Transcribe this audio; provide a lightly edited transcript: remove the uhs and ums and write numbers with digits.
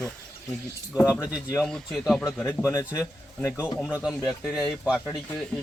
આપણે જે જીવામૃત છે એ તો આપણે ઘરે જ બને છે અને ગૌ અમૃતમ બેક્ટેરિયા એ પાટડી કે એ.